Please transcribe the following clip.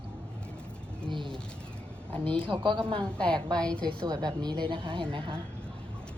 นี่ อันนี้เขาก็กำลังแตกใบสวยๆแบบนี้เลยนะคะ เห็นไหมคะ